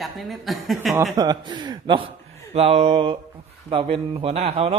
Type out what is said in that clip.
จัดนิด อ๋อ เนาะเราเป็นหัวหน้าเขาเนาะ